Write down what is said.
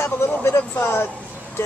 Have a little bit of